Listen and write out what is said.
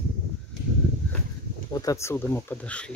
Вот отсюда мы подошли.